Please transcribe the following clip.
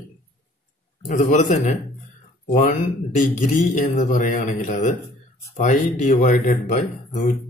അതുപോലെ തന്നെ 1 ഡിഗ്രി എന്ന് പറയുകയാണെങ്കിൽ അത് pi divided by